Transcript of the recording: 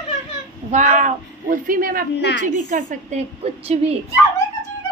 वाह उर्फी मैम, आप कुछ भी कर सकते हैं, कुछ भी।